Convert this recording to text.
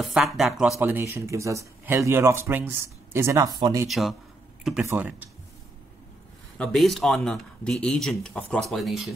The fact that cross-pollination gives us healthier offsprings is enough for nature to prefer it. Now, based on the agent of cross-pollination,